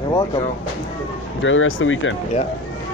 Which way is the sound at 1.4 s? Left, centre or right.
Left.